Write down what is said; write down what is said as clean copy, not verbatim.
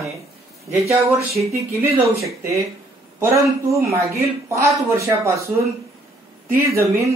ज्याच्यावर शेती केली जाऊ शकते, परंतु मागील 5 वर्षापासून ती जमीन.